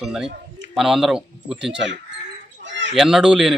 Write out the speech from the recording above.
ఉందని మనమందరం గుర్తించాలి. ఎన్నడూ లేని.